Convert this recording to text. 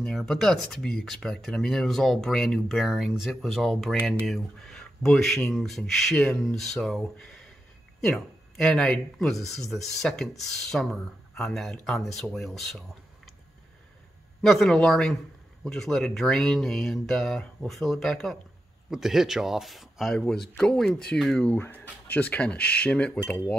There, but that's to be expected. I mean, it was all brand new bearings. It was all brand new bushings and shims. So, you know, and this is the second summer on this oil. So nothing alarming. We'll just let it drain and we'll fill it back up. With the hitch off, I was going to just kind of shim it with a